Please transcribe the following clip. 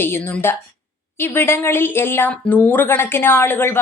ചെയ്യുന്നുണ്ട്. ഇവിടങ്ങളിൽ എല്ലാം നൂറുകണക്കിന് ആളുകൾ.